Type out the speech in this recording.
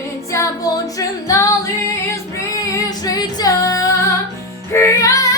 Життя починали із мрії життя.